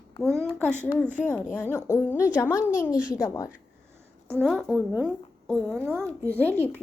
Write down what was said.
Bunun karşılığı. Yani oyunda zaman dengesi de var. Bunu oyunu güzel yapıyor.